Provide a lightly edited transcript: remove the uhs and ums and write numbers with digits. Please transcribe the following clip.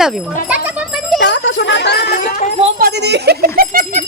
Love you. Tata সোনা, tata. মম্পা দিদি।